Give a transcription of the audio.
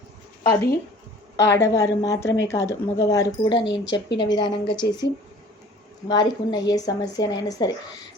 అది ఆడవారు మాత్రమే కాదు, మగవారు కూడా నేను చెప్పిన విధానంగా చేసి వారికి ఉన్న ఏ సమస్యనైనా సరే.